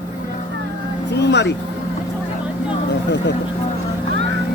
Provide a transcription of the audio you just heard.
20마리.